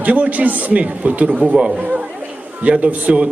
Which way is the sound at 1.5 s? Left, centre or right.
Right.